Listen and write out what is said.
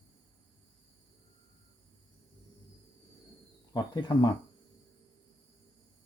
กดที่ขมับ